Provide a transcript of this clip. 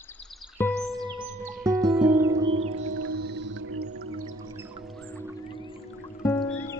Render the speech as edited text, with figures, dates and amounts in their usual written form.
(no speech)